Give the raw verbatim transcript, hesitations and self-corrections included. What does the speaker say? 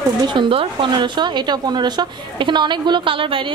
খুবই সুন্দর, পনেরোশো। এটাও পনেরোশো। এখানে অনেকগুলো কালার।